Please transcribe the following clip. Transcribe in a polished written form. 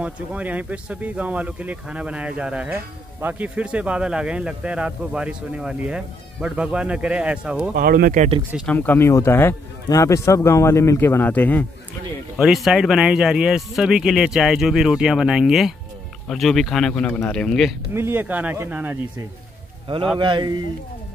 पहुंच चुका हूँ और यहीं पे सभी गांव वालों के लिए खाना बनाया जा रहा है। बाकी फिर से बादल आ गए हैं, लगता है रात को बारिश होने वाली है, बट भगवान न करे ऐसा हो। पहाड़ों में कैटरिंग सिस्टम कम ही होता है, तो यहाँ पे सब गांव वाले मिलके बनाते हैं। और इस साइड बनाई जा रही है सभी के लिए चाय, जो भी रोटियां बनाएंगे और जो भी खाना खुना बना रहे होंगे। मिलिए कान्हा के नाना जी से। Hello guys.